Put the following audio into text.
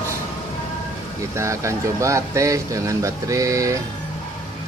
Kita akan coba tes dengan baterai.